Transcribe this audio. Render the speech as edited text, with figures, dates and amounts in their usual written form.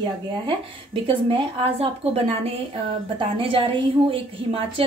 किया गया है, because मैं आज आपको बताने जा रही हूँ एक हिमाचल।